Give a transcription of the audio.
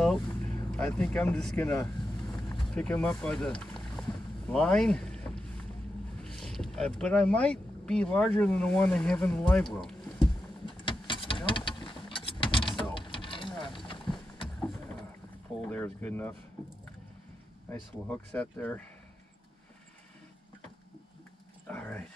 I think I'm just gonna pick him up by the line, but I might be larger than the one I have in the Livewell. You know? So, yeah. Pole there is good enough. Nice little hook set there. All right.